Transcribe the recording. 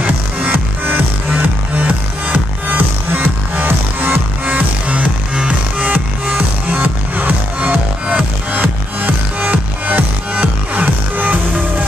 (no speech)